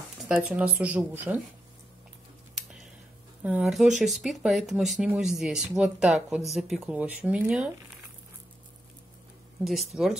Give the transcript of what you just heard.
Кстати, у нас уже ужин. Артурчик спит, поэтому сниму здесь. Вот так вот запеклось у меня. Здесь твердо.